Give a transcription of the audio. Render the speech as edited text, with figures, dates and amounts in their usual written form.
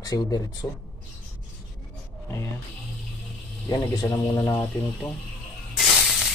Paksiw diretso. Ayan. Yan, igisa na muna natin ito.